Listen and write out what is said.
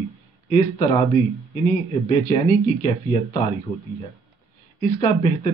इज़्तिराबी यानी बेचैनी की कैफियत तारी होती है। इसका बेहतरीन।